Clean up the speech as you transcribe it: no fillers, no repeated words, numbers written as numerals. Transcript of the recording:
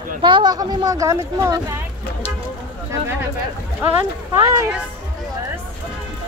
Hawa kami mga gamit mo. Ano? Hi!